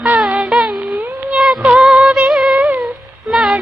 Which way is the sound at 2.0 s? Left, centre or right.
Right.